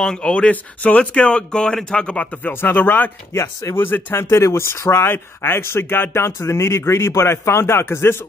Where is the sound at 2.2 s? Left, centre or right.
Left.